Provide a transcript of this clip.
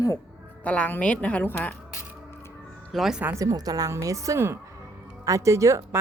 6 ตารางเมตรนะคะ ลูกค้า 136 ตารางเมตร ซึ่ง อาจจะเยอะไป